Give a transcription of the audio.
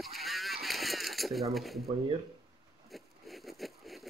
Pegar nosso companheiro.